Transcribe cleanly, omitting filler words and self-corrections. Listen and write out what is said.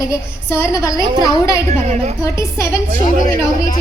സാറിന് വളരെ പ്രൗഡായിട്ട് പറയാം, 37 ഷോറൂം ഇനോഗ്രേറ്റ്.